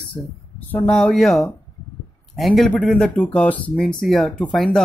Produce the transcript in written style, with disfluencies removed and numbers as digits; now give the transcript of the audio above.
So now here angle between the two curves means here to find the